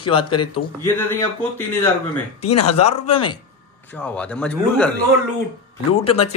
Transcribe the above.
की बात करें तो ये दे देंगे आपको 3000 रुपए में। 3000 रुपए में, क्या बात है, मजबूर कर दिया। लूट लूट मच।